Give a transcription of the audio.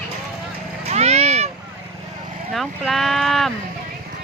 นี่ น้องปลาม